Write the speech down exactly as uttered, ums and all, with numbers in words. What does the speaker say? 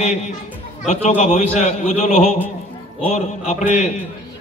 बच्चों का भविष्य उज्जवल हो और अपने।